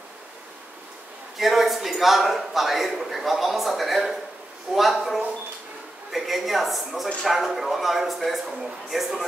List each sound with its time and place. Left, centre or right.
1.4 s a man's voice: centre